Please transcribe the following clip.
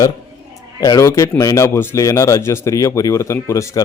Advocate मैना भोसले यांना राज्यस्तरीय परिवर्तन पुरस्कार.